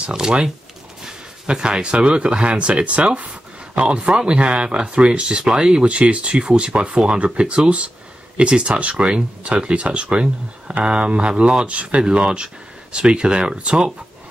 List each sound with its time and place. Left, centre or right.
0.0 s speech: centre